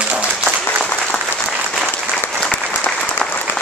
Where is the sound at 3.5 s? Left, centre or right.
Left.